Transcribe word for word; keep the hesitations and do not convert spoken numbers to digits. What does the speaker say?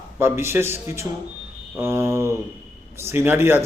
বা বিশেষ কিছু সিনারি আছে।